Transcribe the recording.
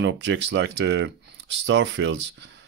Objects like the starfields.